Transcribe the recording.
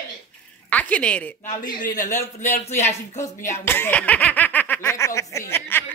I can edit. Now leave it in there. Let them see how she cuss me out. Let folks see it.